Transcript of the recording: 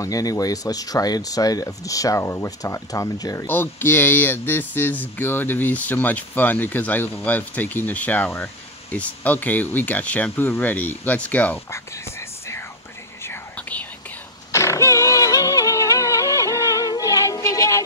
Anyways, let's try inside of the shower with Tom and Jerry. Okay, this is going to be so much fun because I love taking the shower. It's okay, we got shampoo ready. Let's go. Okay, so they're opening the shower. Okay, here we go.